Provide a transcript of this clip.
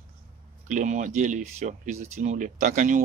Клемму одели и все, и затянули. Так они у